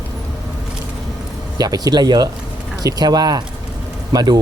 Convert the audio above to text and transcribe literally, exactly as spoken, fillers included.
อย่าไปคิดอะไรเยอะ คิดแค่ว่า มาดู